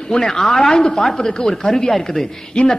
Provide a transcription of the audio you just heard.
உன்னை ஆராய்ந்து பார்ப்பதற்கு ஒரு கருவியா இருக்குது. இந்த.